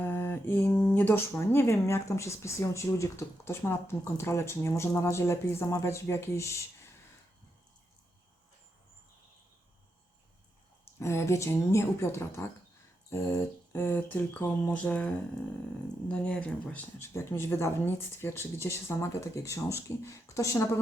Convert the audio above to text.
I nie doszła. Nie wiem, jak tam się spisują ci ludzie, ktoś ma nad tym kontrolę, czy nie. Może na razie lepiej zamawiać w jakiejś, wiecie, nie u Piotra, tak? Tylko może, no nie wiem właśnie, czy w jakimś wydawnictwie, czy gdzie się zamawia takie książki. Ktoś się na pewno